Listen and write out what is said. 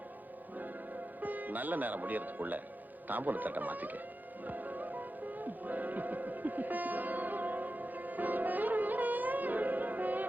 நல்ல நேரம் முடியறதுக்குள்ள தாம்பூல தட்டை மாத்திக்க.